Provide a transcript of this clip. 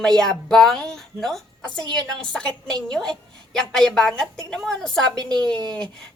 Mayabang, no? Kasi yun ang sakit ninyo eh. Yung kayabangan. Tingnan mo ano sabi ni